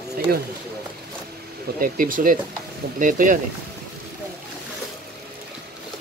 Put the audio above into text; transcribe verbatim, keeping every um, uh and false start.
Ayun. Protective ulit. Kompleto yan eh.